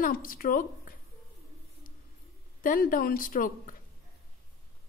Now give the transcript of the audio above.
Upstroke, then downstroke.